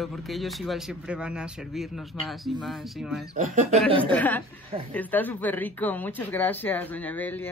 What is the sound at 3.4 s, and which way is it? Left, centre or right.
Speech, centre.